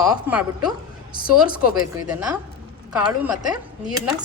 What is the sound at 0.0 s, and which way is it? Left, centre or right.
Speech, centre.